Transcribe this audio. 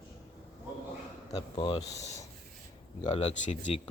Tapos Galaxy G.